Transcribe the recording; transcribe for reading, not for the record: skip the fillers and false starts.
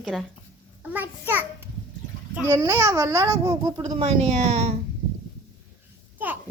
என்னையா வெள்ளாட கூப்பிடுதுமா என்னைய?